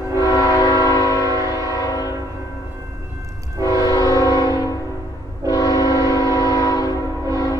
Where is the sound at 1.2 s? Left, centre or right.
Right.